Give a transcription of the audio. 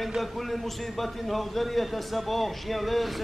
عند كل مصيبة, хӀокху Зариятас боху, шен верасана